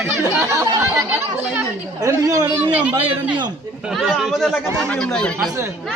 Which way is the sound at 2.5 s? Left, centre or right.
Right.